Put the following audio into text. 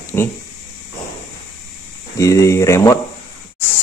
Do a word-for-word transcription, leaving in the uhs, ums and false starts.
Ini di remote.